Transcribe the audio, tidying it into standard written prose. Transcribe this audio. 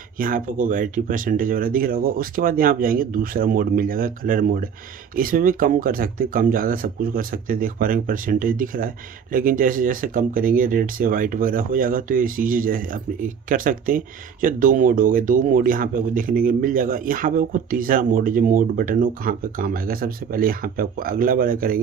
यहाँ पर आपको बैटरी परसेंटेज वगैरह दिख रहा होगा। उसके बाद यहाँ पर जाएंगे दूसरा मोड मिल जाएगा, कलर मोड। इसमें भी कम कर सकते हैं, कम ज़्यादा सब कुछ कर सकते हैं। देख पा रहे हैं परसेंटेज दिख रहा है, लेकिन जैसे जैसे कम करेंगे रेड से वाइट वगैरह हो जाएगा। तो ये चीज़ें जैसे अपने कर सकते हैं। जो दो मोड हो गए, दो मोड यहाँ पे आपको देखने के मिल जाएगा। यहाँ पे आपको तीसरा मोड जो मोड बटन हो कहाँ पे काम आएगा। सबसे पहले यहाँ पे आपको अगला वाला करेंगे।